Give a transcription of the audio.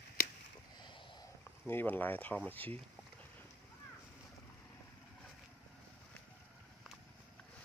នេះបន្លែធម្មជាតិ។